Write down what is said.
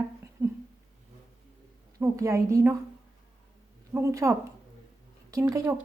ลูกใหญ่ดีเนาะ ลุงชอบ กินก็ยก